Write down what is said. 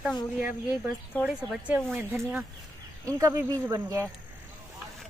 खत्म हो गया। अब ये बस थोड़े से बचे हुए हैं धनिया, इनका भी बीज बन गया है।